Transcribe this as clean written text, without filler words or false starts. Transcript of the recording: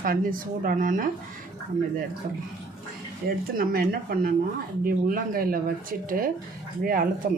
தண்ணி சூடானோன்னே நம்ம இதை எடுத்துடலாம். எடுத்து நம்ம என்ன பண்ணணும், இப்படி உள்ளங்கையில் வச்சுட்டு இப்படியே அழுத்தணும்.